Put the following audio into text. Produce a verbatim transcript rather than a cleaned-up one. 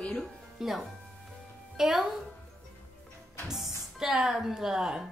Não. Eu...